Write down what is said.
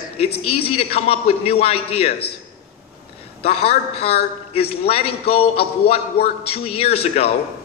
It's easy to come up with new ideas. The hard part is letting go of what worked 2 years ago.